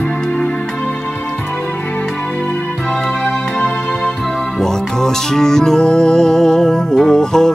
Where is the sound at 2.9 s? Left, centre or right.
Centre.